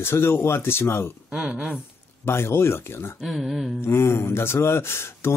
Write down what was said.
それで終わってしまう場合が多いわけよな。うん。だからそれはどう